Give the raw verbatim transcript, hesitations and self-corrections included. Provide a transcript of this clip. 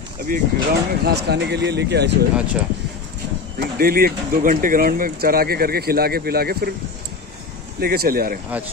अभी ग्राउंड में घास खाने के लिए लेके आए सो है। अच्छा। डेली एक दो घंटे ग्राउंड में चरा के करके खिला के पिला के फिर लेके चले आ रहे हैं। अच्छा।